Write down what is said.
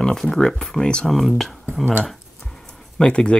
Enough grip for me, so I'm gonna make the exact.